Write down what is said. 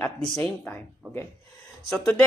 At the same time. Okay? So today,